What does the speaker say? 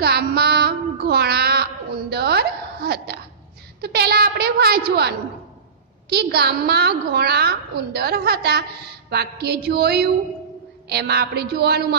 ગામમાં ઘણા ઉંદર હતા. તો પહેલાં આપણે વાંચવાનું કે ગામમાં ઘણા ઉંદર હતા. વાક્ય જોયું, એમાં આપણે જોવાનું.